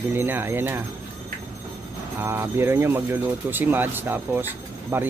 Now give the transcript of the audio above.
Bili na, ayan na. Biro nyo, magluluto si Mads, tapos.